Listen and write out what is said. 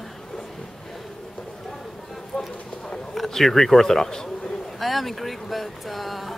So you're Greek Orthodox? I am a Greek, but.